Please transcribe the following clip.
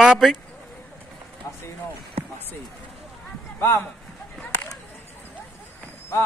Papi. Así no, así. Vamos.